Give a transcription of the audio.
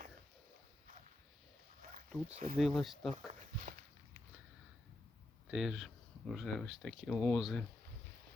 Тут садилось так. Теж вже ось такі лози.